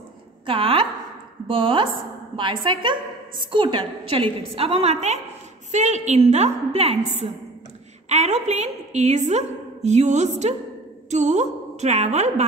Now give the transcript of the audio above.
Car, bus, bicycle, scooter. चलिए kids, अब हम आते हैं fill in the blanks. Aeroplane is used to travel.